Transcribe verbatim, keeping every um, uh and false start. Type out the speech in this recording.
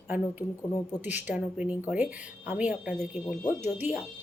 বা নতুন কোনো প্রতিষ্ঠান ওপেনিং করে, আমি আপনাদেরকে বলবো যদি।